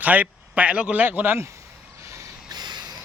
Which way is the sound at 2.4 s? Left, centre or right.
Right.